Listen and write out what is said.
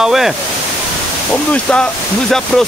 É? Vamos nos aproximando.